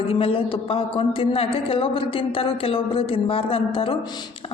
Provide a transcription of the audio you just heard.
ಹೋಳ್ಗೆ ಮೇಲೆ ತುಪ್ಪ ಹಾಕೊಂಡು ತಿನ್ನಾಕ ಕೆಲವೊಬ್ರು ತಿಂತಾರೆ, ಕೆಲವೊಬ್ರು ತಿನ್ನಬಾರ್ದು ಅಂತಾರೆ.